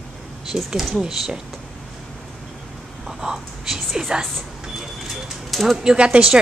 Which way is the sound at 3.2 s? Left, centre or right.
Centre.